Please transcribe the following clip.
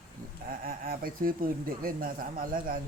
ไปซื้อปืนเด็กเล่นมาสามอันแล้วกัน